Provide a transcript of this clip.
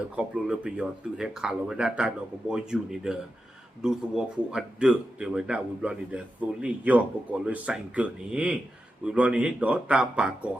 ခီဖျိလၢပယီၤသုးဟဲခးလီၤဝဲဒၣ်တၢ်ဒီးကဘီယူၤန့ၣ်ဒီး ဒူသဝီဖိအဒၢး တဲဝဲဒၣ်ဝံၤဘျီန့ၣ်ဒီး သိလ့ၣ်ယီၢ်ပကိးလၢ ဆိုင်ကယ် န့ၣ် ဝံၤဘျီန့ၣ် ဒီးတၢ်ပာ်ကီၤ